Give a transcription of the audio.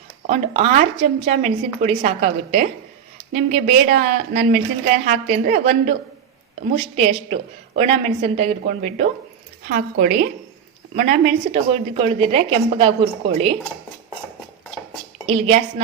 ಒಂದು 6 ಚಮಚ ಮೆಣಸಿನ ಪುಡಿ ಸಾಕಾಗುತ್ತೆ. ನಿಮಗೆ ಬೇಡ, ನಾನು ಮೆಣಸಿನ್ಕಾಯಿ ಹಾಕ್ತೀನಿ ಅಂದರೆ ಒಂದು ಮುಷ್ಟಿಯಷ್ಟು ಒಣ ಮೆಣಸನ್ನು ತೆಗೆದುಕೊಂಡ್ಬಿಟ್ಟು ಹಾಕ್ಕೊಳ್ಳಿ. ಒಣ ಮೆಣಸು ತೆಗೆದುಕೊಳ್ಳದಿದ್ರೆ ಕೆಂಪಗಾಗಿ ಹುರ್ಕೊಳ್ಳಿ. ಇಲ್ಲಿ ಗ್ಯಾಸ್ನ.